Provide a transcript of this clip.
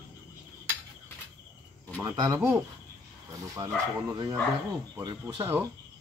O, mangan tana pu. Paano pu kanu ring abe ku? Pare pusa, o.